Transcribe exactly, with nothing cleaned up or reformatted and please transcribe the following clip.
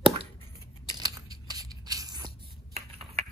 (no speech)